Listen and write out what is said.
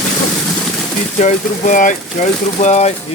30, 40 रुपये, 40 रुपये.